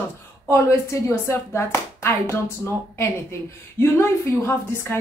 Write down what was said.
Always tell yourself that I don't know anything. You know, if you have this kind